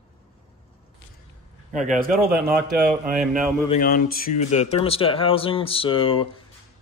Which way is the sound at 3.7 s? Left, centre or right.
Left.